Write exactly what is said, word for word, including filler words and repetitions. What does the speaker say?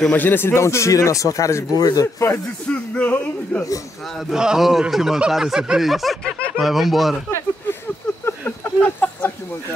Imagina se ele dá um tiro na sua cara de gorda. Faz isso não, cara. Oh, que mancada você fez. Vai, vambora.